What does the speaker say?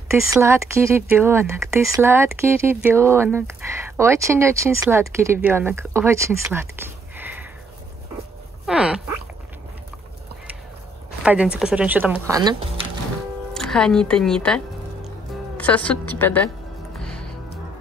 Ты сладкий ребенок, ты сладкий ребенок. Очень-очень сладкий ребенок, очень сладкий. Пойдемте посмотрим, что там у Ханы. Ханита Нита. Сосут тебя, да?